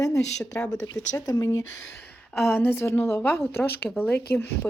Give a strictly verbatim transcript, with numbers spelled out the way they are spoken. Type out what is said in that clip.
Єдине, що треба буде підшити мені, не звернула увагу, трошки великі.